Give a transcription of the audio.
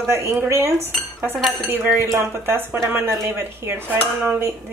The ingredients doesn't have to be very long, but that's what I'm gonna leave it here. So I don't only